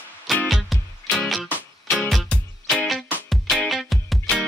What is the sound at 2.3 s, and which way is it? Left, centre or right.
Music, centre.